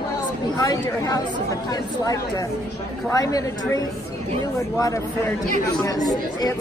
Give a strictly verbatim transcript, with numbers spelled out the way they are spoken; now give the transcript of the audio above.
Behind your house and the kids like to climb in a tree, you would want a Fair Because it's